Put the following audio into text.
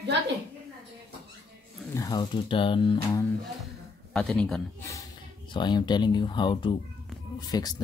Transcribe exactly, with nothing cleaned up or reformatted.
How to turn on, बातें नहीं करना. So I am telling you how to fix.